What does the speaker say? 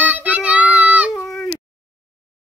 Doei doei!